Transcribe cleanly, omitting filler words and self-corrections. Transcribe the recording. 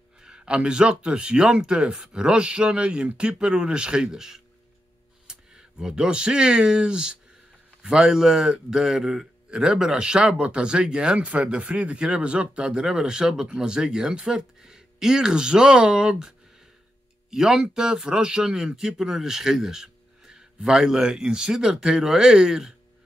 אז מען זאגט עס יום טוב, ראש השנה, יום כיפור און ראש חודש. וואס דאס איז ווייל דער רבי רש"ב האט אזוי געענטפערט, דער פריערדיגער רבי זאגט אז דער רבי רש"ב האט אים אזוי געענטפערט, איך זאג יום טוב, ראש השנה, יום כיפור און ראש חודש, ווייל אין סידור תורה אור.